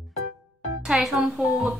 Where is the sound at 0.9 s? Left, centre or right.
Centre.